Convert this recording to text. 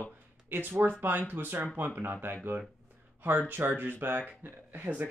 It's worth buying to a certain point, but not that good. Hard charger's back. Hezekiah.